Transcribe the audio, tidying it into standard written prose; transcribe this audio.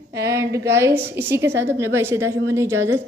And guys, इसी के साथ अपने भाई से दाशिम इजाज़त।